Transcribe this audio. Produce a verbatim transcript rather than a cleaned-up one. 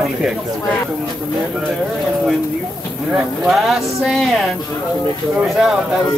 From there to there, and when you when the last sand goes out, that